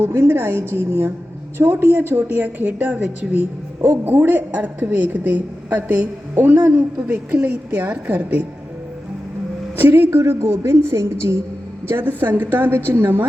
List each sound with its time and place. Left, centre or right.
0.0 s a woman's voice: right
9.7 s a woman's voice: right
11.9 s a woman's voice: right